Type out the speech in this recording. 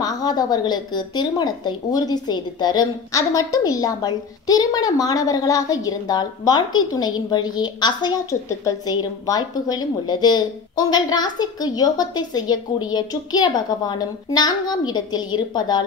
ஆகாதவர்களுக்கு திருமணத்தை உறுதி செய்து தரும். அது மட்டும் இல்லாமல் திருமணமானவர்களாக இருந்தால் வாழ்க்கை துணையின் வழியே அசையா சொத்துக்கள் சேரும் வாய்ப்புகளும் உள்ளது. உங்கள் ராசிக்கு யோகத்தை செய்யக்கூடிய சுக்கிர பகவானும் 4ஆம் இடத்தில் இருப்பதால்